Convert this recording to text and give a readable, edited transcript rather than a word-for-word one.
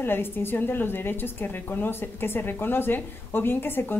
La distinción de los derechos que se reconocen o bien que se